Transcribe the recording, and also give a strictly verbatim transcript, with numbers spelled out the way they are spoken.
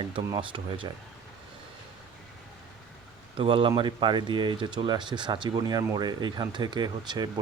একদম নষ্ট হয়ে যায়। তো গল্লামারি পাড়ি দিয়ে এই যে চলে আসছে সাচিবনিয়ার মোড়ে, এইখান থেকে হচ্ছে।